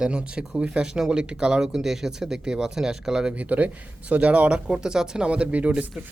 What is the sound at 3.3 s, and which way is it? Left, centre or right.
Speech, right.